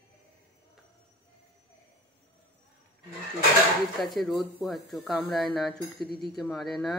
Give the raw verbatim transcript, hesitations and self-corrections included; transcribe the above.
চুটকি দিদির কাছে রোদ পোহাচ্ছ, কামড়ায় না, চুটকি দিদিকে মারে না।